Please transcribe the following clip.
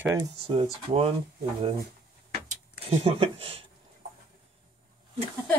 Okay, so that's one, and then.